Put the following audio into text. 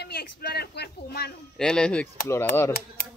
Explora el cuerpo humano. Él es explorador.